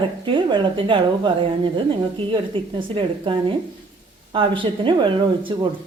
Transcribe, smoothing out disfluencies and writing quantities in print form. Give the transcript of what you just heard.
Correct വെള്ളത്തിന്റെ അളവ് പറയാഞ്ഞത്. നിങ്ങൾക്ക് ഈ ഒരു തിക്നെസ്സിൽ എടുക്കാൻ ആവശ്യത്തിന് വെള്ളം ഒഴിച്ച് കൊടുത്തു.